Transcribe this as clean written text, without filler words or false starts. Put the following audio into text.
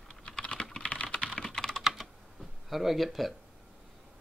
How do I get pip?